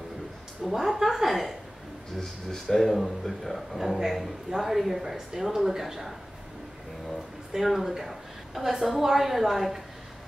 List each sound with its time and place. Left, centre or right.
0.7 s a man's voice: centre
2.1 s speech: centre
2.8 s a man's voice: centre
5.1 s speech: centre
7.6 s a man's voice: centre